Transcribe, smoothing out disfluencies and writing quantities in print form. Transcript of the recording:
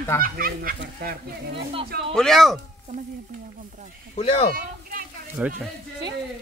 Julio. Julio. ¿Sí?